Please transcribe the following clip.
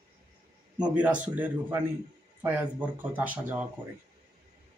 নবী রাসূলের রুহানি ফয়াজ বরকত আসা যাওয়া করে।